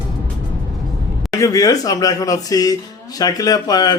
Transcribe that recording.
Viewers, আমরা এখন আছি শাকিলা আপার।